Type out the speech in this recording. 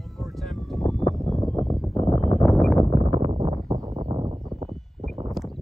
One more attempt.